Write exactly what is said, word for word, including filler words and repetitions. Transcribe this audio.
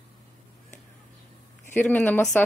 Фирменный массаж.